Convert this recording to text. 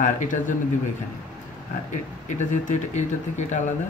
আর এটার জন্য দিব এখানে। আর এটা যেহেতু এটা থেকে এটা আলাদা।